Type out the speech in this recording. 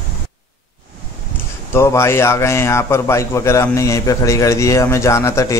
तो भाई आ गए हैं यहाँ पर, बाइक वगैरह हमने यहीं पे खड़ी कर दी है। हमें जाना था।